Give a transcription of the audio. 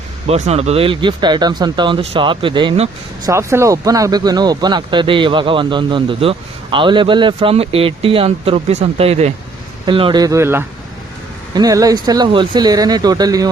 Boards ನೋಡ್ಬೋದು. ಇಲ್ಲಿ gift items ಅಂತ ಒಂದು ಶಾಪ್ ಇದೆ. ಇನ್ನು ಶಾಪ್ಸ್ ಎಲ್ಲ ಓಪನ್ ಆಗಬೇಕು, ಇನ್ನೂ ಓಪನ್ ಆಗ್ತಾ ಇದೆ ಇವಾಗ ಒಂದೊಂದೊಂದು. ಅವೈಲೇಬಲ್ ಫ್ರಮ್ 80 ಅಂತ ರುಪೀಸ್ ಅಂತ ಇದೆ. ಇಲ್ಲಿ ನೋಡಿ, ಇದು ಎಲ್ಲ ಇನ್ನು ಎಲ್ಲ ಇಷ್ಟೆಲ್ಲ ಹೋಲ್ಸೇಲ್ ಏರಿಯಾನೇ ಟೋಟಲ್. ನೀವು.